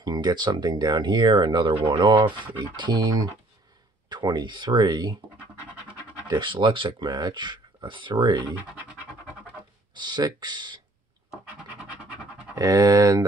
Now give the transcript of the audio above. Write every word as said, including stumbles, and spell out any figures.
Can get something down here, another one off, eighteen, twenty-three, dyslexic match, a three, six, and